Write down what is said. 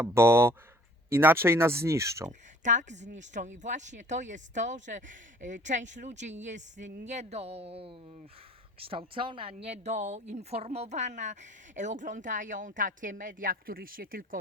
Bo inaczej nas zniszczą. Tak, zniszczą. I właśnie to jest to, że część ludzi jest niedokształcona, niedoinformowana, oglądają takie media, w których się tylko